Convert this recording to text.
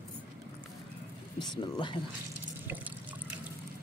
بسم اللہ۔